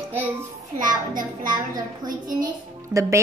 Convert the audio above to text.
The flowers are poisonous. The